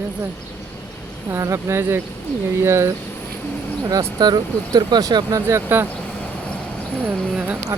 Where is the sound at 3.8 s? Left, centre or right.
Right.